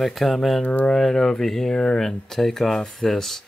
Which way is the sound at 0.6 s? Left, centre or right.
Left.